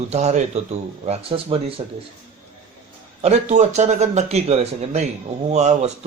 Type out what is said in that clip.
ધારે તો તું રાક્ષસ બની શકે છે. અને તું અચાનક જ નક્કી કરે છે કે નહીં, હું આ વસ્તુ.